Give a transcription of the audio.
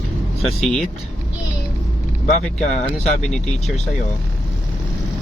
Sa seat? Yes. Bakit ka? Ano sabi ni teacher sa'yo?